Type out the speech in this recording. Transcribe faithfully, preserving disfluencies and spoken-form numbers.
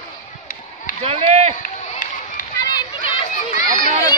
ଜଲ୍ଦି।